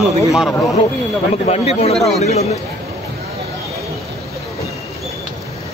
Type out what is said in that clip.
നമുക്ക് വണ്ടി പോകണം, നിങ്ങളൊന്ന്.